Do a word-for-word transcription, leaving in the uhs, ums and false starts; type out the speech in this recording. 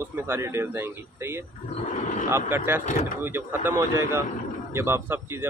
उसमें सारी डिटेल्स आएंगी, सही है। आपका टेस्ट इंटरव्यू जब ख़त्म हो जाएगा, जब आप सब चीज़ें।